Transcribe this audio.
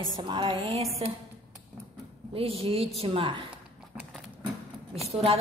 Maraense legítima. Misturada.